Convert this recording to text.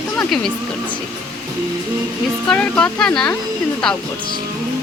তোমাকে মিস করছি। মিস করার কথা না, কিন্তু তাও করছি।